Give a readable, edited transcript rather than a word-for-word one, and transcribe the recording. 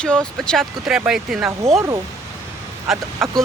Що спочатку треба йти на гору, а коли